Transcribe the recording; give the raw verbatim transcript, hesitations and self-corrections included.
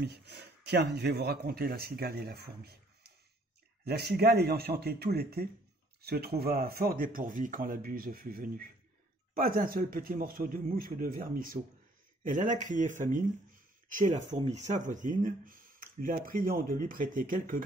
Tiens, je vais vous raconter la cigale et la fourmi. La cigale ayant chanté tout l'été, se trouva fort dépourvue quand la buse fut venue. Pas un seul petit morceau de mousse ou de vermisseau. Elle alla crier famine chez la fourmi sa voisine, la priant de lui prêter quelques